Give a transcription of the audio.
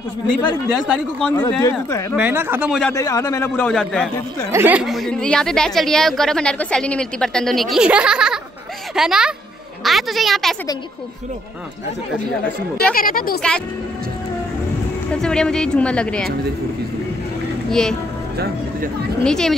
नहीं, पर 10 तारीख को कौन देता है? महीना खत्म हो जाता है, आधा महीना पूरा हो जाता है। यहाँ पे बहस चल रही है, गौरव भंडारी को सैलरी नहीं मिलती बर्तन धोने की, है ना? आज तुझे यहाँ पैसे देंगे खूब। क्या कह रहा था दोस्त? सबसे बढ़िया मुझे ये झूमर लग रहे हैं, ये नीचे।